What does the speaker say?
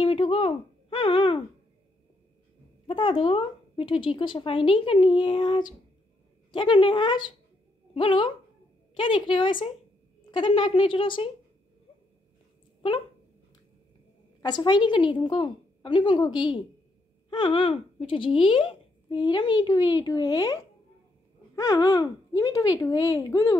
मिठू को? हाँ हाँ बता दो, मिठू जी को सफाई नहीं करनी है आज। क्या करना है आज बोलो? क्या देख रहे हो ऐसे खतरनाक नजरों से? बोलो, आज सफाई नहीं करनी है तुमको अपने पंखों की? हाँ हाँ मिठू जी, मेरा मीठू बेटू है। हाँ हाँ ये मीठू बेटू है, गुंदू।